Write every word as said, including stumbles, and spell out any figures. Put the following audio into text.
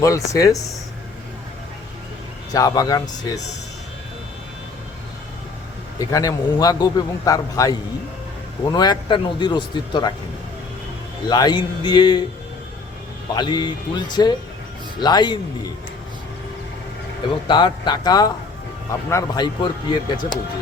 জঙ্গল শেষ, চা বাগান শেষ। এখানে মহুয়া গোপ এবং তার ভাই কোনো একটা নদীর অস্তিত্ব রাখেনি। লাইন দিয়ে বালি তুলছে, লাইন দিয়ে, এবং তার টাকা আপনার ভাইপোর পিয়ের কাছে পৌঁছে।